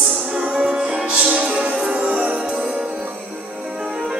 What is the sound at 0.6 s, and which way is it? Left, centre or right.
Music, right.